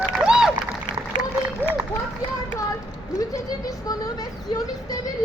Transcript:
Fobik, patriarkal, mülteci düşmanı ve Siyonist bir.